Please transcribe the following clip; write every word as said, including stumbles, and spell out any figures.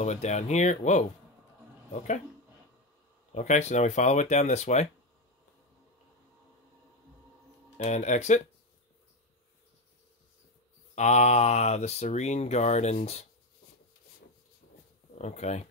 It down here. Whoa. Okay. Okay, so now we follow it down this way. And exit. Ah, the Serene Gardens. Okay.